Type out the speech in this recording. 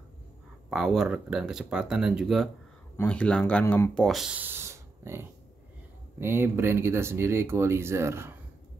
Power dan kecepatan, dan juga menghilangkan ngempos. Nih, ini brand kita sendiri, Equalizer.